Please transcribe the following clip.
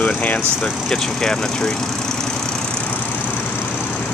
Enhance the kitchen cabinetry.